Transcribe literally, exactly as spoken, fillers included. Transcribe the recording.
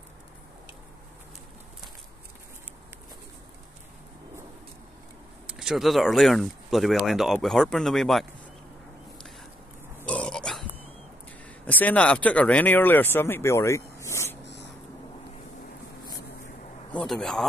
Sure did it earlier and bloody well ended up with heartburn the way back. Oh. I saying that, I took a Rennie earlier, so I might be alright. What do we have?